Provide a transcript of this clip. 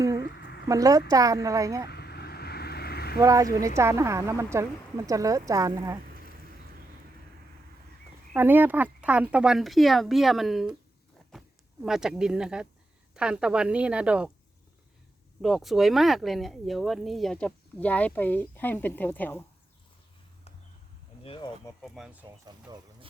มันเลอะจานอะไรเงี้ย เวลาอยู่ในจานอาหารแล้วมันจะเลอะจานนะคะ อันนี้ผัดทานตะวันเพี้ยเบี้ยมันมาจากดินนะคะ ทานตะวันนี่นะดอกสวยมากเลยเนี่ย เดี๋ยววันนี้เดี๋ยวจะย้ายไปให้มันเป็นแถวแถว อันนี้ออกมาประมาณ2-3ดอกแล้วเนี่ย